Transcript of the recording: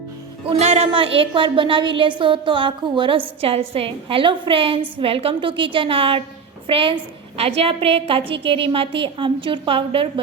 ઉનાળામાં એકવાર બનાવી લેશો તો આખું વરસ ચાલશે. Hello friends, welcome to Kitchen Art. Friends, આજે આપણે કાચી કેરીમાંથી આમચૂર પાવડર.